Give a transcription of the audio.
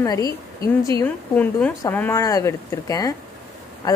மாதிரி இஞ்சியும் பூண்டும் சமமான அளவு எடுத்திருக்கேன். அதை